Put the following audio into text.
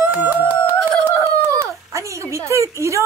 아니, 이거 밑에 이런.